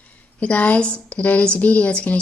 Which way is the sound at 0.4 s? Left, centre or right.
Left.